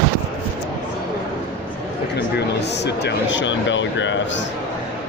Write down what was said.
Look at him doing those sit-down Sean Bell graphs.